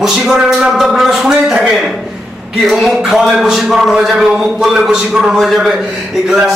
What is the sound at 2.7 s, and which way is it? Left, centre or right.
Speech, centre.